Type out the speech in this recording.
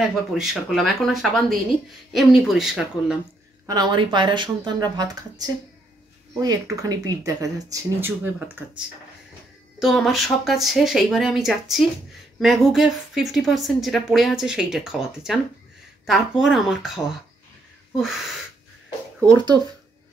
একবার পরিষ্কার করলাম, এখন আর সাবান দিইনি, এমনি পরিষ্কার করলাম। আর আমার এই পায়রা সন্তানরা ভাত খাচ্ছে, ওই একটুখানি পিঠ দেখা যাচ্ছে, নিচু হয়ে ভাত খাচ্ছে। তো আমার সব কাজ শেষ। এইবারে আমি যাচ্ছি ম্যাগুকে 50% যেটা পড়ে আছে সেইটা খাওয়াতে, জানো, তারপর আমার খাওয়া। উফ, ওর তো।